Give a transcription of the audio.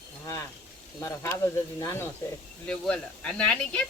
હા, મારો હાવજ હજી નાનો છે. લે બોલો, આ નાની કે.